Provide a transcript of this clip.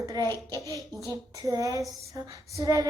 그들에게 이집트에서 수레를.